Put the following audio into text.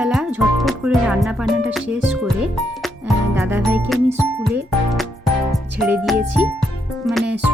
ঝটপট করে রান্না বান্নাটা শেষ করে দাদাভাইকে আমি স্কুলে ছেড়ে দিয়েছি, মানে।